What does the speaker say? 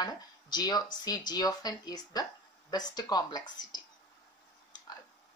G of n is the best complexity.